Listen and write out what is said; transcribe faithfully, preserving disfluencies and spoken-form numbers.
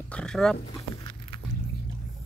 ครับ